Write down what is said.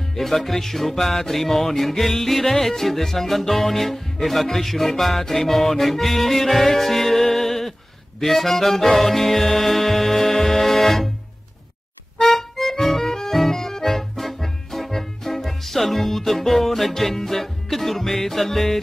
E va a crescere lo patrimonio in quelli rezi di Sant'Antonio, e va a crescere lo patrimonio in quelli rezi di Sant'Antonio. Salute buona gente che dormite.